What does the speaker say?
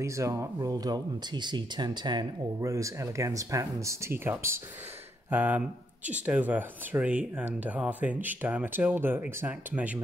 These are Royal Doulton TC1010 or Rose Elegance Patterns teacups. Just over 3.5 inch diameter. All the exact measurements.